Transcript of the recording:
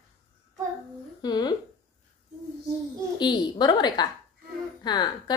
E बरोबर आहे का? हा.